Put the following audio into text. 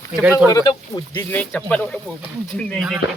ચપ્પલ વગર તો બુદ્ધિ જ નહીં, ચપ્પલ વગર બુદ્ધિ જ નહીં.